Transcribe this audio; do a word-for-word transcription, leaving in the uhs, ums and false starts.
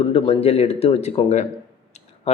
துண்டு மஞ்சள் எடுத்து வச்சுக்கோங்க.